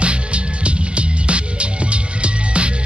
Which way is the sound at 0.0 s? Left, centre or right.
Right.